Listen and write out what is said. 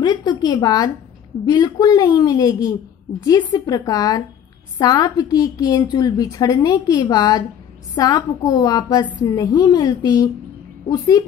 मृत्यु के बाद बिल्कुल नहीं मिलेगी। जिस प्रकार सांप की केंचुल बिछड़ने के बाद सांप को वापस नहीं मिलती, उसी।